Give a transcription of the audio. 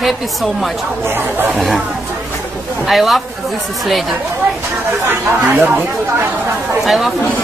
Happy so much. I love this is lady. You love good? I love.